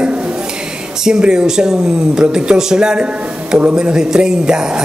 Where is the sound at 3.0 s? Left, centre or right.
Right.